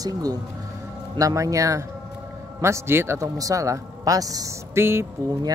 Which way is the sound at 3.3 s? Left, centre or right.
Right.